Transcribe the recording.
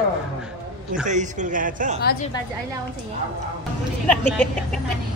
ऊ चाहिँ स्कुल गएको छ। हजुर बाजे, अहिले आउँछ यहाँ।